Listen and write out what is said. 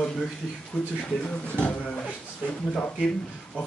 Möchte ich kurze Statement abgeben. Auch